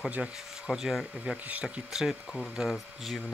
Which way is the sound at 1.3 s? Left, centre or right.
Right.